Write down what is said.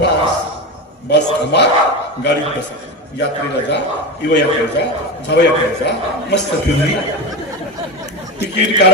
बस बस थांबा, गाडीत बसा, यात्रेला जा, इवयाकडे जा, जावयाकडे जा, मस्त फिरून या. तिकीट काढा.